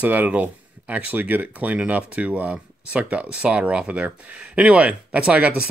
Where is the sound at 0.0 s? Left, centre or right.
Right.